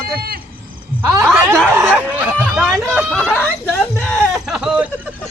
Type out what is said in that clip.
હા, જમ દે. તાને, હા, જમ દે.